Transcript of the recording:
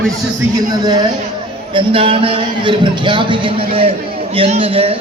വിശ്വസിക്കുന്നത്, എന്താണ് ഇവർ പ്രഖ്യാപിക്കുന്നത് എന്നത്.